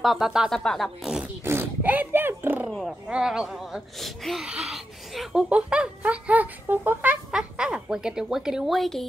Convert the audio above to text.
Wickety, wickety, wickety.